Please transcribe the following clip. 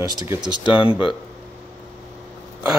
To get this done, but